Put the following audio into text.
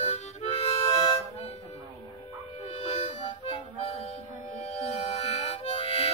Is a minor. Actually, according to her school record, she turned 18 a week ago.